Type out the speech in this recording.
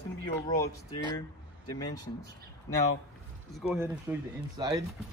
It's going to be overall exterior dimensions. Now, let's go ahead and show you the inside.